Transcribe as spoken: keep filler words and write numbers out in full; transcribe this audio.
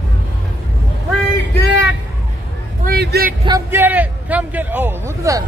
Free dick! Free dick, come get it! Come get it. Oh, look at that.